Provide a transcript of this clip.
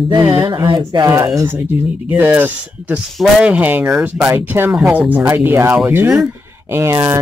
Then I've got I do need to get this display hangers by Tim Holtz Ideology, and